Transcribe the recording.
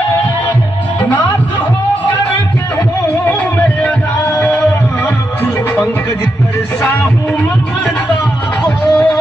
नाथ हो कर के हूँ मैं अनाथ, पंकज तरसा हूँ ममता को।